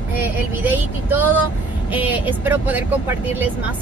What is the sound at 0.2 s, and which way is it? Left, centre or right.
Speech, centre.